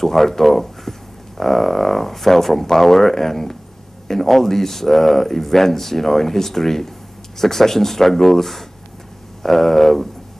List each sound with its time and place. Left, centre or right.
0.0 s speech: centre